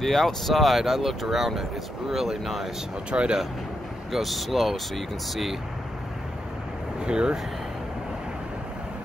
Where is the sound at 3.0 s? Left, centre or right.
Right.